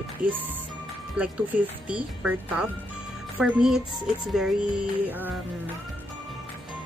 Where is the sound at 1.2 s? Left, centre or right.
Centre.